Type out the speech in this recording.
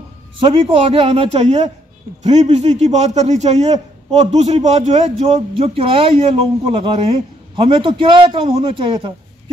सभी को आगे आना चाहिए, फ्री बिजली की बात करनी चाहिए। और दूसरी बात जो है, जो किराया ये लोगों को लगा रहे हैं, हमें तो किराया कम होना चाहिए था।